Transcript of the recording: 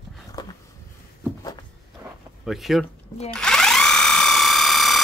Like here? Yeah.